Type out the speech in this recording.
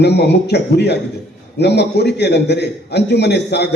ನಮ್ಮ ಮುಖ್ಯ ಗುರಿಯಾಗಿದೆ. ನಮ್ಮ ಕೋರಿಕೆ ಏನೆಂದರೆ ಅಂಜುಮನೆ ಸಾಗರ್.